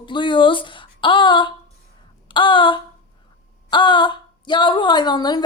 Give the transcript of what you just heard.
Mutluyuz. A, A, A. Yavru hayvanların.